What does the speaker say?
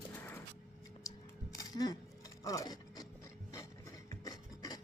อร่อย